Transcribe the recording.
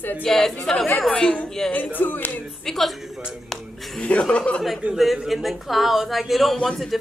Yes, instead of going, yeah, into it. Because like live in the clouds, like they don't want to.